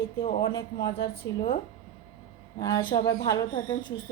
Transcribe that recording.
খেতে অনেক মজার ছিল। সবাই ভালো থাকেন, সুস্থ।